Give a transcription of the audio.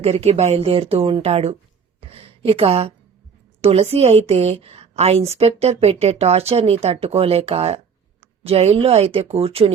దగ్గరికి బయలుదేరుతూ ఉంటాడు. ఇక తులసి అయితే ఆ ఇన్స్పెక్టర్ పెట్టే టార్చర్ని తట్టుకోలేక జైల్లో అయితే కూర్చుని.